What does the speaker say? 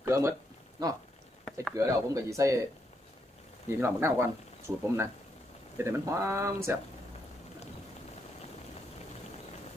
เกลือหมดเนาะ ใส่เกลือแล้วผมก็สิใส่ นี่พี่น้อง บักนาวก่อน สูตรผมนะ เฮ็ดให้มันหอมแซ่บ